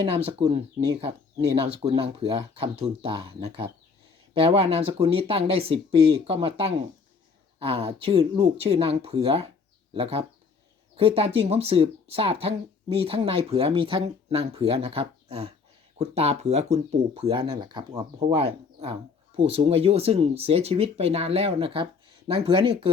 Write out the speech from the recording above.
นามสกุลนี้ครับนี่นามสกุลนางเผือคำทูลตานะครับ แปลว่านามสกุลนี้ตั้งได้10 ปีก็มาตั้ง ชื่อลูกชื่อนางเผือแล้วครับ คือตามจริงผมสืบทราบทั้งมีทั้งนายเผือมีทั้งนางเผือนะครับ คุณตาเผือคุณปู่เผือนั่นแหละครับเพราะว่า ผู้สูงอายุซึ่งเสียชีวิตไปนานแล้วนะครับ นางเผือนี่เกิด